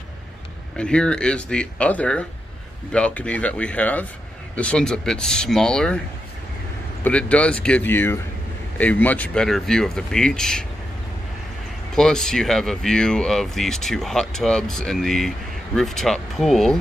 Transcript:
And here is the other balcony that we have. This one's a bit smaller, but it does give you a much better view of the beach. Plus, you have a view of these two hot tubs and the rooftop pool.